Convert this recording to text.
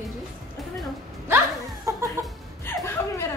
Disso. Eu também não. É a primeira.